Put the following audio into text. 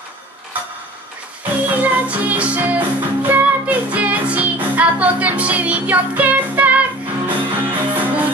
Chwila ciszy dla tych dzieci, a potem przybij piątkę tak.